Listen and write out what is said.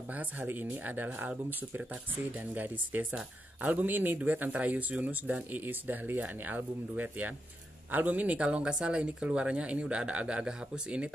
Bahas hari ini adalah album Supir Taksi dan Gadis Desa. Album ini duet antara Yus Yunus dan Iis Dahlia. Ini album duet ya. Album ini kalau nggak salah ini keluarnya ini udah ada agak-agak hapus ini.